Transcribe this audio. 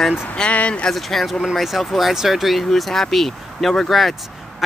And as a trans woman myself who had surgery, who's happy, no regrets.